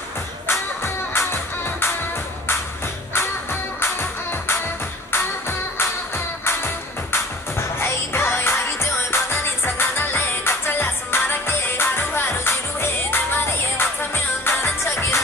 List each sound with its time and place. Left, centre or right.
0.5 s music: left
3.8 s music: left